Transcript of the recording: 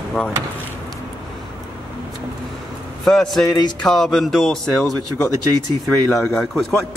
Right. Firstly, these carbon door sills, which have got the GT3 logo. It's quite